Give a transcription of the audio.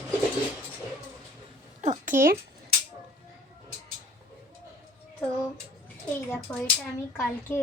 ওকে, তো এই দেখো, এটা আমি কালকে।